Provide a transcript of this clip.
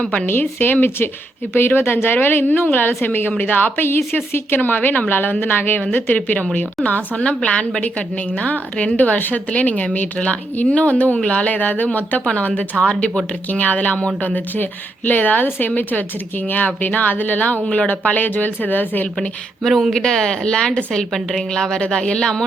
பண்ணி சேமிச்சு இப்போ 25,000 ரூபாயில இன்னும் உங்களால் சேமிக்க முடியுதா? அப்போ ஈஸியாக சீக்கிரமாகவே நம்மளால் வந்து நகையை வந்து திருப்பிட முடியும். நான் சொன்ன பிளான் படி கட்டினீங்கன்னா 2 வருஷத்துலேயே நீங்கள் மீட்டுறலாம். இன்னும் வந்து உங்களால் ஏதாவது மொத்த பணம் வந்து சார்டி போட்டிருக்கீங்க, அதில் அமௌண்ட் வந்துச்சு, இல்லை ஏதாவது சேமித்து வச்சுருக்கீங்க அப்படின்னா அதிலலாம் உங்களோட பழைய ஜுவல்ஸ் ஏதாவது சேல் பண்ணி, இது மாதிரி உங்ககிட்ட லேண்டு சேல் பண்ணுறீங்களா, வருதா எல்லா அமௌண்ட்.